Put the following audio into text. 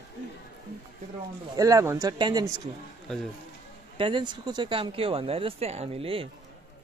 यसलाई भन्छ tangent screw. हजुर। ट्यान्जेन्ट स्क्रुको चाहिँ काम के हो भन्दाखेरि जस्तै हामीले।